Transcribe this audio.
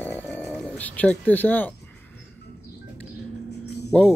Let's check this out. Whoa,